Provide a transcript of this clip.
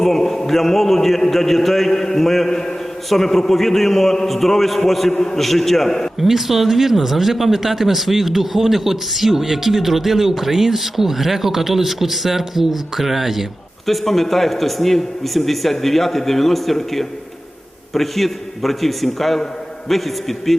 Для молоді, для дітей ми саме проповідуємо здоровий спосіб життя. Місто Надвірна завжди пам'ятатиме своїх духовних отців, які відродили українську греко-католицьку церкву в краї. Хтось пам'ятає, хтось ні, 89-й, 90-ті роки, прихід братів Сімкайла, вихід з підпілля.